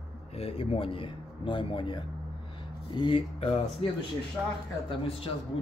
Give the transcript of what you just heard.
Эмонии, но эмония. И следующий шаг, это мы сейчас будем.